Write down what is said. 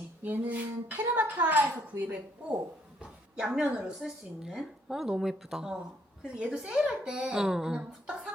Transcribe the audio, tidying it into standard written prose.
얘는 페르마타에서 구입했고 양면으로 쓸 수 있는. 어, 너무 예쁘다. 그래서 얘도 세일할 때 그냥 후딱.